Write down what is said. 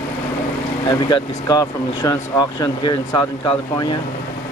And we got this car from insurance auction here in Southern California.